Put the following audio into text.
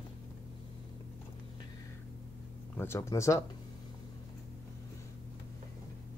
Let's open this up.